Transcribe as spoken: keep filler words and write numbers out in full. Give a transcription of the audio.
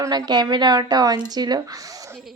না ক্যামেরা ওটা অন ছিল।